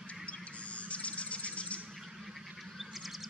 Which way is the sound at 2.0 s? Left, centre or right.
Centre.